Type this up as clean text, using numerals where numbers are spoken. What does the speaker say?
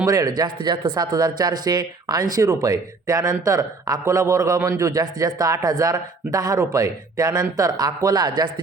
उमरेड जास्तीत जास्त 7480 रुपये. त्यानंतर अकोला बोरगाव मंजू जास्तीत जास्त 8010 रुपये. त्यानंतर अकोला जास्तीत.